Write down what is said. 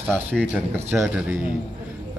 Prestasi dan kerja dari.